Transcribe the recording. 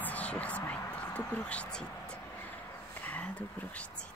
Scheuches Mädchen, du brauchst Zeit. Gell, du brauchst Zeit.